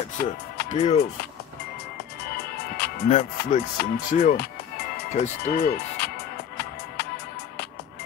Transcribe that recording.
Your bills. Netflix and chill. Catch thrills.